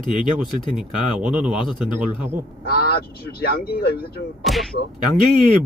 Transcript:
얘기하고 있을 테니까 원호는 와서 듣는 걸로 하고. 아, 좋지, 좋지. 양갱이가 요새 좀 빠졌어. 양갱이.